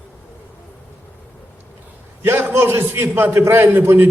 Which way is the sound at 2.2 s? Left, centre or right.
Right.